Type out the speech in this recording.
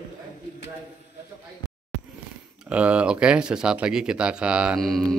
Oke, sesaat lagi kita akan